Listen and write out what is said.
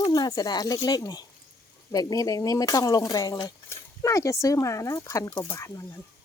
น่าเสียดายอันเล็กๆนี่ แบบนี้แบบนี้ไม่ต้องลงแรงเลย น่าจะซื้อมานะ1,000 กว่าบาทวันนั้น